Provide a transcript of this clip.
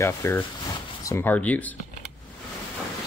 After some hard use.